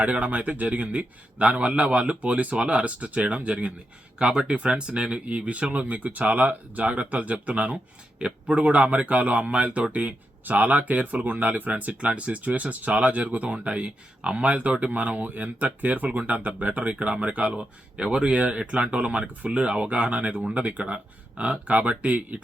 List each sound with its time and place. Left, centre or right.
0.0 s a man's voice: right